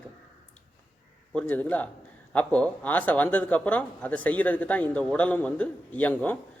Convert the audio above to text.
புரிஞ்சுதுங்களா? அப்போது ஆசை வந்ததுக்கப்புறம் அதை செய்கிறதுக்கு தான் இந்த உடலும் வந்து இயங்கும்.